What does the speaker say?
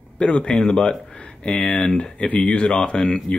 Bit of a pain in the butt, and if you use it often, you